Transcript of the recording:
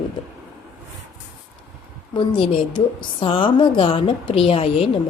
ಮುಂದಿನದು ಸಾಮಗಾನ ಪ್ರಿಯಾಯೇ ನಮಃ.